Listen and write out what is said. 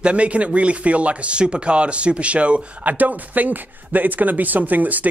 They're making it really feel like a super card, a super show. I don't think that it's going to be something that sticks.